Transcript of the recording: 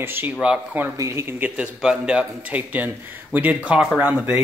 Of sheetrock, corner bead, he can get this buttoned up and taped in. We did caulk around the base.